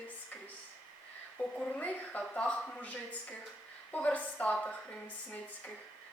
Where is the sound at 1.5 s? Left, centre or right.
Centre.